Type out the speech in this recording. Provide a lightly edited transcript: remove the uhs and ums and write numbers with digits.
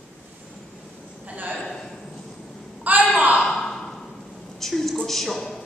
Hello? Omar! Trude's got shot.